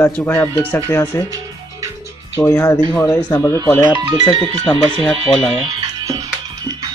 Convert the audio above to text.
आ चुका है, आप देख सकते हैं यहाँ से। तो यहाँ रिंग हो रहा है, इस नंबर पे कॉल आया, आप देख सकते हैं किस नंबर से यहाँ कॉल आया।